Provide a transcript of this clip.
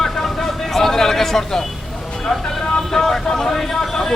আমাদের এলাকার সর্দার।